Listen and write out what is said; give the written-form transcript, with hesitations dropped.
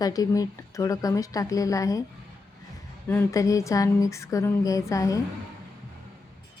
साठी मीठ थोडं कमीच टाकलेलं आहे. नंतर हे छान मिक्स करून घ्यायचं आहे.